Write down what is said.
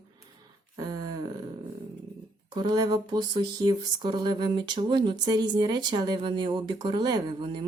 Королева посохів з королевою мечовою, ну, це різні речі, але вони обі королеви, вони.